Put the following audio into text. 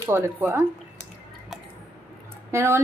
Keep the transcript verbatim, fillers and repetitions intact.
ఎక్కువ. నేను.